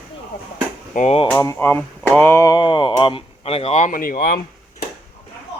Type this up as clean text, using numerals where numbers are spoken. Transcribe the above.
โอ้ออมออมอ๋อ ออมอันนั้นก็ออมอันนี้ก็ออม